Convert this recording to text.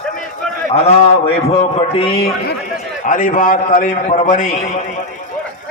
आला वैभव कटी, अलिबाग तालीम, परभणी.